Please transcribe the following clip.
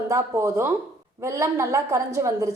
வந்தால் போதும். வெல்லம் நல்லா கரைஞ்சி வந்துருச்சு.